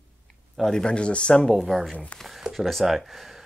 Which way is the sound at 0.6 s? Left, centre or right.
Centre.